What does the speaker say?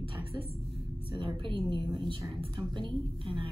Texas. So they're a pretty new insurance company, and I